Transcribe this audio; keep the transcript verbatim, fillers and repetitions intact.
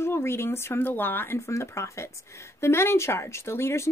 Readings from the law and from the prophets, the men in charge, the leaders in